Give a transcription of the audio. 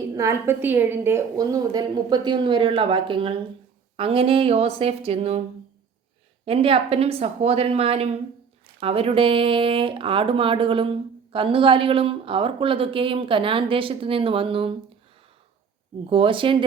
47-ന്റെ 1 മുതൽ 31 വരെയുള്ള വാക്യങ്ങൾ. അങ്ങനെ യോസേഫ് ചെന്നു. എന്റെ അപ്പനും സഹോദരന്മാരും അവരുടെ ആടുമാടുകളും കന്നുകാലികളും അവർക്കുള്ളതൊക്കെയും കനാൻ ദേശത്തു നിന്ന് വന്നു. ഗോശെൻ.